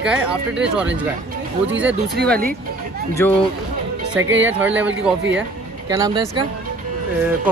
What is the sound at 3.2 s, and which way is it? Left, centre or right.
Speech, centre.